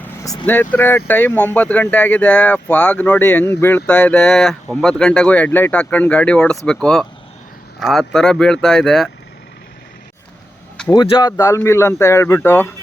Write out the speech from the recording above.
ಸ್ನೇಹಿತರೆ, ಟೈಮ್ 9 ಗಂಟೆ ಆಗಿದೆ. ಫಾಗ್ ನೋಡಿ ಹೆಂಗೆ ಬೀಳ್ತಾ ಇದೆ. 9 ಗಂಟೆಗೂ ಹೆಡ್ಲೈಟ್ ಹಾಕ್ಕೊಂಡು ಗಾಡಿ ಓಡಿಸ್ಬೇಕು, ಆ ಥರ ಬೀಳ್ತಾ ಇದೆ. ಪೂಜಾ ದಾಲ್ ಮಿಲ್ ಅಂತ ಹೇಳ್ಬಿಟ್ಟು.